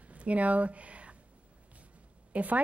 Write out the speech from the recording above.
You know, if I